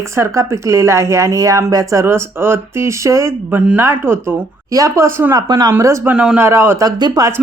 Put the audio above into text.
एकसारखा पिकलेला आहे आणि या आंब्याचा रस अतिशय भन्नाट होतो. यापासून आपण आमरस बनवणार आहोत. अगदी 5